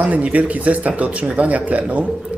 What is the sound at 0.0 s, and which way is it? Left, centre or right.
Speech, right.